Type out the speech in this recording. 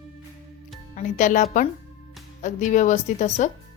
आणि त्याला आपण अगदी व्यवस्थित असं.